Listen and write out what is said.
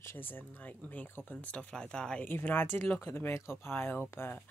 As in like makeup and stuff like that. Even I did look at the makeup aisle, but